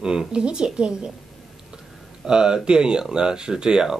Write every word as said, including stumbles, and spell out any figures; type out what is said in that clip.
嗯，理解电影？呃，电影呢是这样。